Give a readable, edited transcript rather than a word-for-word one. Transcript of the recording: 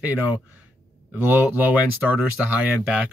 You know, low end starters to high end back.